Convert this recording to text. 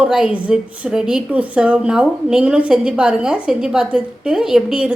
Rice, it's ready to serve now. நீங்களும் செஞ்சு பாருங்கள். செஞ்சு பார்த்துட்டு எப்படி.